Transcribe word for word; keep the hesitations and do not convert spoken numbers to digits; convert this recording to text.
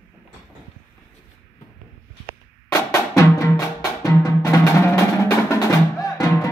(no speech)